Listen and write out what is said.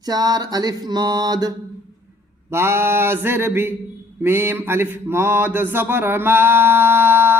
চার আলিফ মদ, বা জের বি, মিম আলিফ মদ জবর মা।